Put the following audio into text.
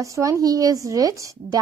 First one, he is rich.